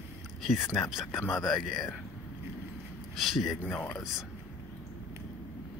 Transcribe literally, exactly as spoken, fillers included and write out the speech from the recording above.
He snaps at the mother again. She ignores.